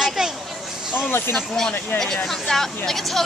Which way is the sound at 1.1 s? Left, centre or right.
Left.